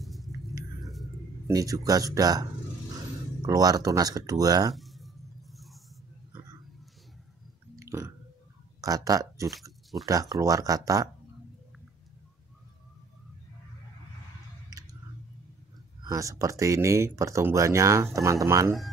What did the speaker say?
Ini juga sudah keluar tunas kedua. Katak sudah keluar katak. Nah, seperti ini pertumbuhannya teman-teman.